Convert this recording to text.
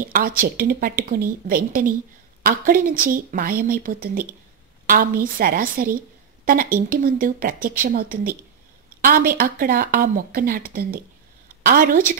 ఆ చెట్టుని పట్టుకుని వెంటనే అక్కడి నుంచి మాయమైపోతుంది. ఆమె సరాసరి తన ఇంటి ముందు ప్రత్యక్షమవుతుంది. ఆమె అక్కడ ఆ మొక్క నాటుతుంది. ఆ రోజు.